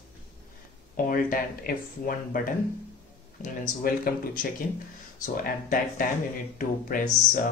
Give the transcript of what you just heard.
Alt and F1 button, means welcome to check-in. So at that time you need to press